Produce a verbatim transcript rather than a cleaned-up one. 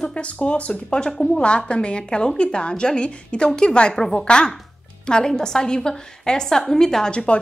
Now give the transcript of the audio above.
Do pescoço, que pode acumular também aquela umidade ali. Então, o que vai provocar, além da saliva, essa umidade pode